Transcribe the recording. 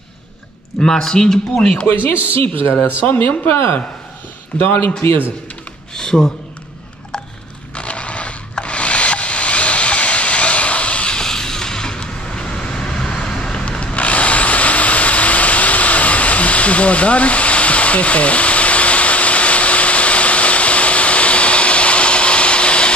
Massinha de polir, coisinha simples, galera. Só mesmo pra dar uma limpeza. Só. Se rodar, né?